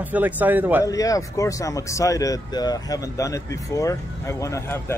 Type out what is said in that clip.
Feel excited or what? Well, yeah, of course I'm excited. Haven't done it before. I want to have that.